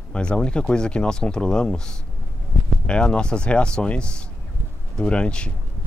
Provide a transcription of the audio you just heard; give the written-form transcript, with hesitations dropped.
Mas a única coisa que nós controlamos é as nossas reações durante